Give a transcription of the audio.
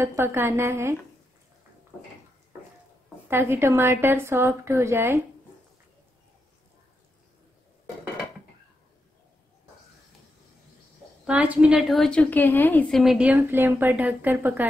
पकाना है ताकि टमाटर सॉफ्ट हो जाए। 5 मिनट हो चुके हैं, इसे मीडियम फ्लेम पर ढककर पका।